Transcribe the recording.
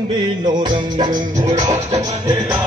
નો રંગ.